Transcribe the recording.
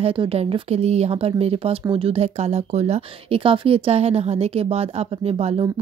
है तो डैंड्रफ के लिए यहाँ पर मेरे पास मौजूद है काला कोला। ये काफ़ी अच्छा है, नहाने के बाद आप अपने बालों।